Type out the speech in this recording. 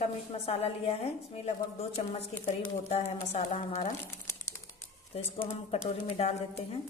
का मीट मसाला लिया है, इसमें लगभग 2 चम्मच के करीब होता है मसाला हमारा। तो इसको हम कटोरी में डाल देते हैं।